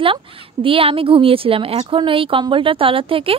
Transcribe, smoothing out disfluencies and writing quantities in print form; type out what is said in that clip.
দিয়ে আমি ঘুমিয়েছিলাম। এখন এই কম্বলটার তলা থেকে।